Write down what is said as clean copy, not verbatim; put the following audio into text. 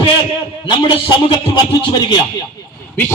പേർ നമ്മുടെ സമൂഹത്തിൽ വർദ്ധിച്ചു വരികയാണ്.